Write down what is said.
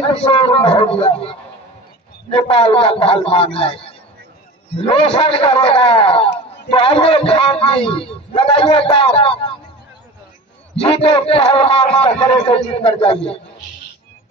किशोर महोबिया नेपाल का पहलवान है, रोशन करेगा तो आइए खान जी, लगाइए दाम, जीते पहलवान करे से जीत कर जाइए।